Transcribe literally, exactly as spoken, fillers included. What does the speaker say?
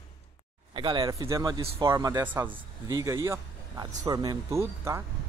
Aí, galera, fizemos a desforma dessas vigas aí, ó. Tá desformamos tudo, tá?